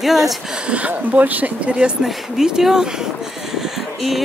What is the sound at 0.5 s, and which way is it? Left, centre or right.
Speech, centre.